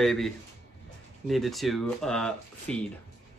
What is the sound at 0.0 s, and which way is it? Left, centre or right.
Speech, centre.